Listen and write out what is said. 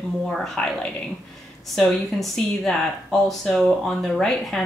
More highlighting. So you can see that also on the right hand